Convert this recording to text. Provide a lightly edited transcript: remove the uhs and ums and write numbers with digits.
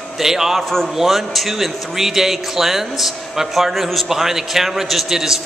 They offer 1, 2, and 3 day cleanse. My partner who's behind the camera just did his